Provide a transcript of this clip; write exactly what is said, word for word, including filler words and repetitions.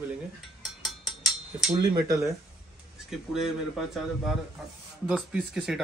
मिलेंगे। ये fully metal है। इसके पूरे मेरे पास चार बारह दस पीस के सेट।